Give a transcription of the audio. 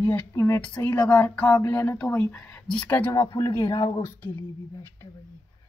Estimate सही लगा रखा अगले ने, तो भाई जिसका जमा फुल घेरा होगा उसके लिए भी बेस्ट है भाई।